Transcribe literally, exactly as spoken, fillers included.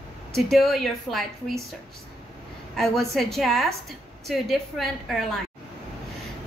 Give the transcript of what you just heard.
To do your flight research. I would suggest two different airlines.